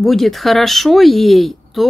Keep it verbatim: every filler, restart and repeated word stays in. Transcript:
Будет хорошо ей, то